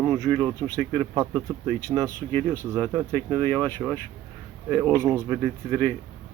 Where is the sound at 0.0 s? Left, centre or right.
Centre.